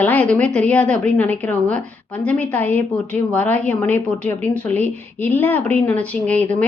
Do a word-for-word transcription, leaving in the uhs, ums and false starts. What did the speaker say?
இதெல்லாம் எதுவுமே தெரியாது அப்படின்னு நினைக்கிறவங்க பஞ்சமி தாயே போற்றி, வாராகி அம்மனே போற்றி அப்படின்னு சொல்லி, இல்லை அப்படின்னு நினச்சிங்க எதுவுமே.